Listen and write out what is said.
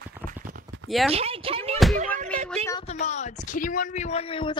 Yeah. Can you 1v1 me without the mods? Can you 1v1 me without?